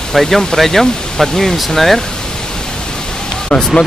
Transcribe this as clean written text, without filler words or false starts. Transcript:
Пойдем, пройдем, поднимемся наверх. Смотрите.